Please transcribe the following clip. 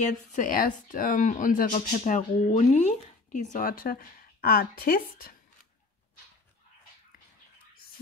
Jetzt zuerst unsere Peperoni, die Sorte Artist.